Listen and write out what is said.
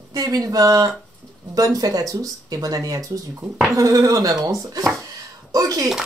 2020. Bonne fête à tous et bonne année à tous du coup. On avance. Ok.